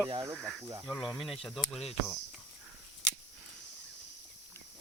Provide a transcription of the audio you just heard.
Yawlawq mirnae shaqdawr beu ler cawq.